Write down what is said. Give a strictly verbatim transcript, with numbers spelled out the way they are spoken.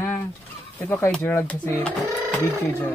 Ito kay Gerald kasi big kay Gerald.